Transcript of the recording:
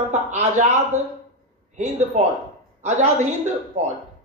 था आजाद हिंद फौज, आजाद हिंद फौज।